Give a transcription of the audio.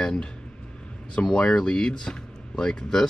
And some wire leads like this.